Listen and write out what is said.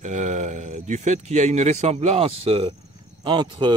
Du fait qu'il y a une ressemblance entre